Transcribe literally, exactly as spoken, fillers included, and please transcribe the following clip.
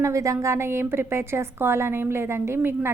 విధంగానే ఏం ప్రిపేర్ చేసుకోవాలని ఏం లేదండి. మీకు.